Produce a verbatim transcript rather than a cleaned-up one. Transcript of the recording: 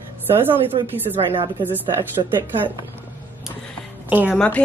So it's only three pieces right now because it's the extra thick cut. And my pan.